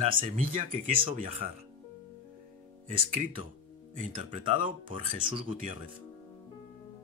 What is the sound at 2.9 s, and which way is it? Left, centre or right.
Speech, right.